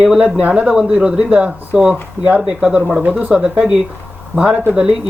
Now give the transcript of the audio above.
ಕೇವಲ ಜ್ಞಾನದ ಒಂದು ಇರೋದ್ರಿಂದ ಸೊ ಯಾರು ಬೇಕಾದವ್ರು ಮಾಡ್ಬೋದು. ಸೊ ಅದಕ್ಕಾಗಿ ಭಾರತದಲ್ಲಿ.